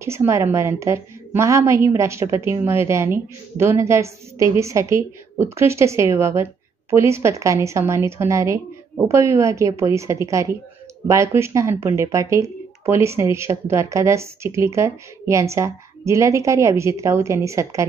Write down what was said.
समारंभानंतर महामहिम राष्ट्रपती महोदयांनी 2023साठी उत्कृष्ट सेवेबाबत पोलीस पदकाने सन्मानित होणारे उपविभागीय पोलीस अधिकारी बाळकृष्ण हनपुंडे पाटील, पोलीस निरीक्षक द्वारकादास चिखलीकर यांचा जिल्हाधिकारी अभिजित राऊत यांनी सत्कार.